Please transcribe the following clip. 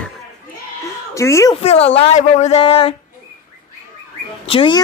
Do you feel alive over there? Do you?